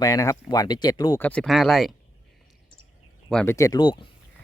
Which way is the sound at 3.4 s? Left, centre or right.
Centre.